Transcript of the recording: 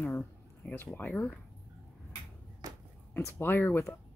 Or I guess wire? It's wire with